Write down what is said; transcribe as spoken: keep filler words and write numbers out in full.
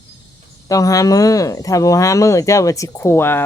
ต้องหามื้อถ้าบ่หามื้อเจ้าว่าสิขัว